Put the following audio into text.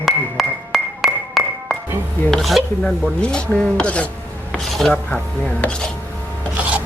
อีกนะครับ เอียงกระทะขึ้นด้านบนนิดนึงก็จะ เวลาผัดเนี่ยนะ